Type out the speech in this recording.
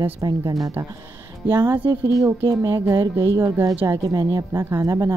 Spend करना था। यहाँ से फ्री होके मैं घर गई और घर जाके मैंने अपना खाना बना।